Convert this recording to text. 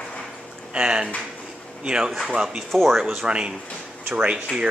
And, you know, well, before it was running to right here.